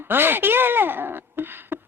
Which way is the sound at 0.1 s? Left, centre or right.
Right.